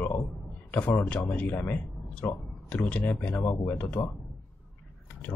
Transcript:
တော့ default တော့တစ်ကြောင်းပဲရေးလိုက်မယ်။ဆိုတော့သူတို့ကျင်တဲ့ဘယ် network ကိုပဲတွတ်တွတ်ကျွန်